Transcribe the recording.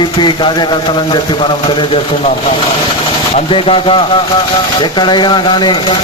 కార్యకర్తలని చెప్పి మనం తెలియజేస్తున్నాం. అంతేకాక ఎక్కడైనా కానీ.